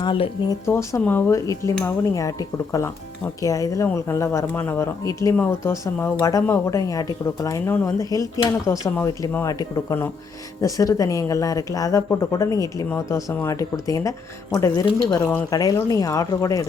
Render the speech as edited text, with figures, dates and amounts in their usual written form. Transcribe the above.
4, நீங்கள் தோசை மாவு, இட்லி மாவு நீங்கள் ஆட்டி கொடுக்கலாம். ஓகே, இதில் உங்களுக்கு நல்ல வருமானம் வரும். இட்லி மாவு, தோசை மாவு, வடை மாவு கூட நீங்கள் ஆட்டி கொடுக்கலாம். இன்னொன்று வந்து ஹெல்த்தியான தோசை மாவு, இட்லி மாவு ஆட்டி கொடுக்கணும். இந்த சிறு தனியங்கள்லாம் இருக்குல்ல, அதை போட்டு கூட நீங்கள் இட்லி மாவு, தோசை மாவு ஆட்டி கொடுத்தீங்கன்னா உங்கள்கிட்ட விரும்பி வருவாங்க. கடையில் நீங்கள் ஆர்டர் கூட.